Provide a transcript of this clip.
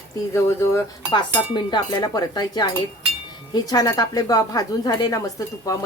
ती जवळजवळ 5-7 मिनटं आपल्याला परतायची आहेत. हे छान आता आपले भाजून झाले ना मस्त तुपामध्ये.